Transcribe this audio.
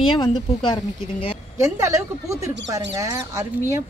வந்து பூக்க ஆரம்பிக்குதுங்க. எந்த அளவுக்கு பூத்து இருக்கு பாருங்க, அருமையாக.